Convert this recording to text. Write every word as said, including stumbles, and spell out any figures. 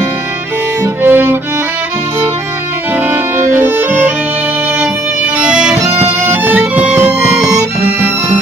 (no speech)